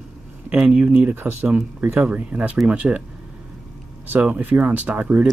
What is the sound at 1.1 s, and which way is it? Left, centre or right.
Speech, right.